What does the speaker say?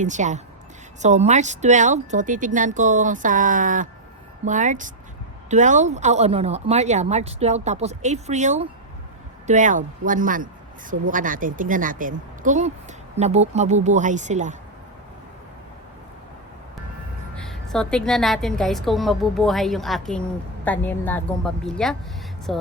Siya. So, March 12. So, titignan ko sa March 12. Oh, no. Yeah, March 12. Tapos April 12. 1 month. Subukan natin. Tignan natin kung mabubuhay sila. So, tignan natin, guys, kung mabubuhay yung aking tanim na bougainvillea. So,